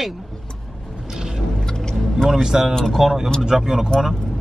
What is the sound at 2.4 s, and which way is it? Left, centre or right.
Speech, centre.